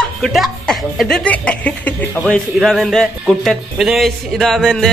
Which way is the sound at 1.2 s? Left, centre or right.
Left.